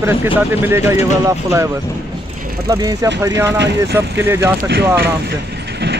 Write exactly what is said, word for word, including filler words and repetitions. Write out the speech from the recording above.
Express के साथ ही मिलेगा ये वाला फ्लाईओवर, मतलब यहीं से आप हरियाणा ये सब के लिए जा सकते हो आराम से।